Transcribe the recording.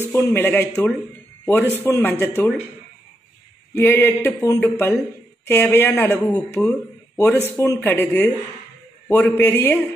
spoon மிளகாய்த்தூள், 1 spoon மஞ்சத்தூள், 7-8 பூண்டு பல், தேவையான அளவு உப்பு, 1 ஸ்பூன் கடுகு, ஒரு பெரிய